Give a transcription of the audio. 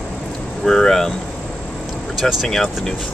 We're testing out the new